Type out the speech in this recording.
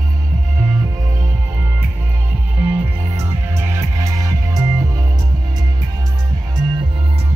(no speech)